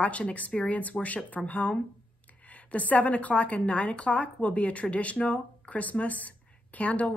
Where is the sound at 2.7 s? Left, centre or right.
Left.